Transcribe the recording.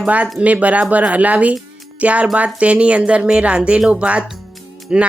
બાદ મેં બરાબર હલાવી. ત્યારબાદ તેની અંદર મેં રાંધેલો ભાત.